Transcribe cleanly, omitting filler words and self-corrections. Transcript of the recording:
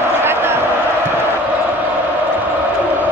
Gata.